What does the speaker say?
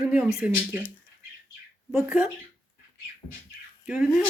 Görünüyor mu seninki? Bakın. Görünüyor.